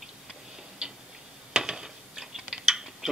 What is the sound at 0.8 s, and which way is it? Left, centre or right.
Tick-tock, right.